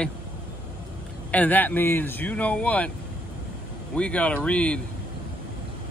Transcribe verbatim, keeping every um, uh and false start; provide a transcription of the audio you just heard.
And that means, you know what? We gotta read.